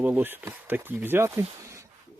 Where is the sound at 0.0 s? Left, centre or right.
Right.